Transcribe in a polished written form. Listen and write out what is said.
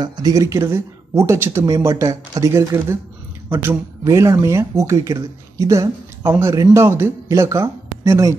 அதிகரிக்கிறது, ஊட்டச்சத்து மேம்பாட்டை அதிகரிக்கிறது மற்றும் வேளாண்மையை ஊக்குவிக்கிறது. இதை அவங்க ரெண்டாவது இலக்காக நிர்ணயிச்சாங்க.